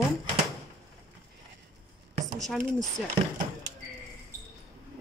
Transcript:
بس مش علوم السعر.